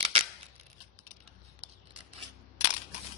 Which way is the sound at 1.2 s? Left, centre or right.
Centre.